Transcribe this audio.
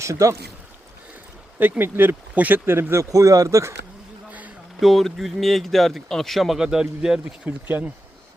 Yaşında ekmekleri poşetlerimize koyardık. Doğru yüzmeye giderdik. Akşama kadar yüzerdik çocukken.